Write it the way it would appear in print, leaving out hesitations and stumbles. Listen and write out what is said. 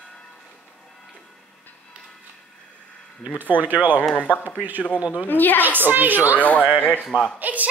Je moet volgende keer wel nog een bakpapiertje eronder doen. Ja. Is ook niet zo heel erg, maar... Ik